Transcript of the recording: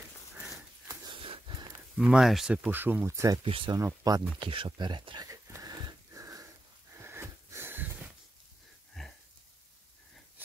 Maješ se po šumu, cepiš se, ono padne kiša peretrag.